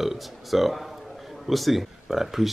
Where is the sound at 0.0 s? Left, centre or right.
Centre.